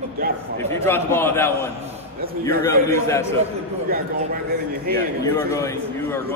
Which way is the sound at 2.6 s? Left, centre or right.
Centre.